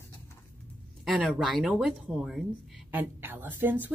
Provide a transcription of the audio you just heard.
And a rhino with horns, and elephants with